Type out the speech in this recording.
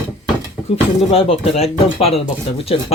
খুব সুন্দরভাবে বক্তাটা, একদম পাড়ার বক্তা, বুঝছেন?